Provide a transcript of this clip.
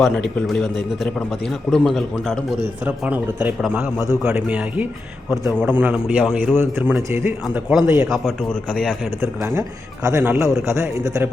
நடிப்பில் வெளிவந்த இந்த திரைப்படம் பார்த்திங்கன்னா குடும்பங்கள் கொண்டாடும் ஒரு சிறப்பான ஒரு திரைப்படமாக, மதுவுக்கு அடிமையாகி ஒருத்தர் உடம்பு நல முடியாதவங்க இருவரும் திருமணம் செய்து அந்த குழந்தையை காப்பாற்றும் ஒரு கதையாக எடுத்திருக்கிறாங்க. கதை நல்ல ஒரு கதை. இந்த திரைப்படம்.